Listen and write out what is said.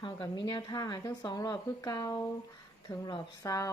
เฮาก็มีแนวทางให้ทั้งสองรอบคือเก่าถึงรอบเช้า